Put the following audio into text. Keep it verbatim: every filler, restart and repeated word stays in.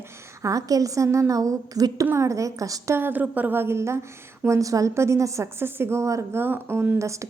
ಆ ಕೆಲಸನ ನಾವು ಕ್ವಿಟ್ ಮಾಡದೆ ಕಷ್ಟ ಆದರೂ ಪರವಾಗಿಲ್ಲ, ಒಂದು ಸ್ವಲ್ಪ ದಿನ ಸಕ್ಸಸ್ ಸಿಗೋವರೆಗೂ ಒಂದಷ್ಟು.